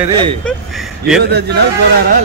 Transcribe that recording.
25 நாள் போறாரா?